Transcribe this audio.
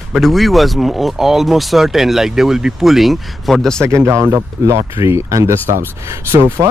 But we was almost certain like they will be pulling for the second round of lottery and the stuffs. So